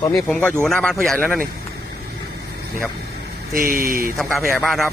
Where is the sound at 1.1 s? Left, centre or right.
Centre.